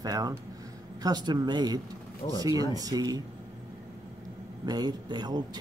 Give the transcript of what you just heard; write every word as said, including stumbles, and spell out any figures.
Found. Custom made, Oh, that's C N C made. They hold.